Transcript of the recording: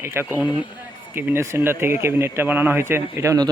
এটা কোন cabinet centre থেকে ক্যাবিনেটটা বানানো হয়েছে, এটাও নতুন।